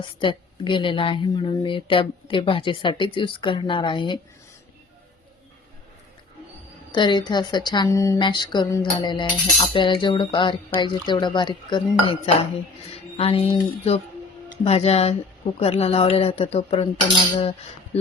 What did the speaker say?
त्यात गेलेला आहे, म्हणून मी ते भाजीसाठीच यूज करणार आहे. तर इथे असं छान मॅश करून झालेलं आहे. आपल्याला जेवढं बारीक पाहिजे तेवढं बारीक करून घ्यायचं आहे. आणि जो भाज्या कुकरला लावलेला होता तोपर्यंत माझं.